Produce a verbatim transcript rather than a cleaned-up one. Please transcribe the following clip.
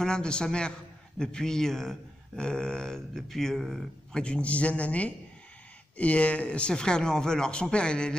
De sa mère depuis, euh, euh, depuis euh, près d'une dizaine d'années, et euh, ses frères lui en veulent. Alors son père, il est